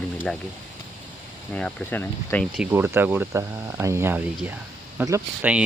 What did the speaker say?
ગરમી લાગે ને આપણે છે ને ત્યાંથી ગોળતા ગોળતા અહીંયા આવી ગયા, મતલબ ત્યાં.